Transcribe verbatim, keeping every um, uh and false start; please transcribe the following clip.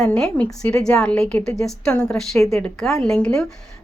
തന്നെ മിക്സിയുടെ ജാറിലേക്കിട്ട് ജസ്റ്റ് ഒന്ന് ക്രഷ് ചെയ്തെടുക്കുക, അല്ലെങ്കിൽ.